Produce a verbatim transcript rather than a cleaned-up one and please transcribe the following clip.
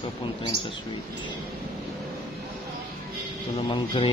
Papunta yun sa switch. Ito naman gray.